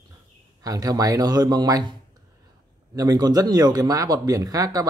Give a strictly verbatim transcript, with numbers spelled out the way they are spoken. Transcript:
Hàng theo máy nó hơi mong manh. Nhà mình còn rất nhiều cái mã bọt biển khác các bạn.